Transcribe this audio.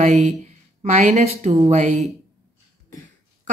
Y minus 2y.